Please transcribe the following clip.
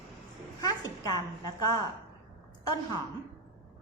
50 กรัม แล้วก็ ต้นหอม